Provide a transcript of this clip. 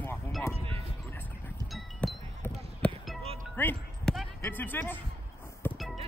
One more. One more. Green. Hips, hips, hips.